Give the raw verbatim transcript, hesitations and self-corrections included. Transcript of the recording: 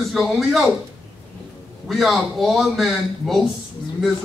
Is your only hope. We are of all men most miserable.